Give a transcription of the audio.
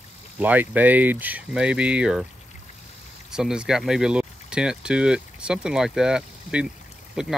Light beige maybe, or something that's got maybe a little tint to it, something like that. Look